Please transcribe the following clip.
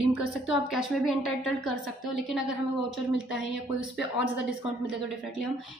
कर सकते हो, आप कैश में भी एंटाइटल्ड कर सकते हो, लेकिन अगर हमें वाउचर मिलता है या कोई उस पर और ज़्यादा डिस्काउंट मिलता है तो डेफिनेटली हम।